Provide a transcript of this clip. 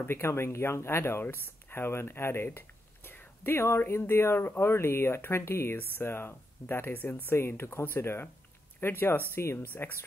Becoming young adults, Heaven added. They are in their early 20s. That is insane to consider. It just seems extra.